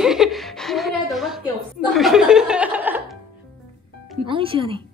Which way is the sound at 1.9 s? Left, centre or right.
Centre.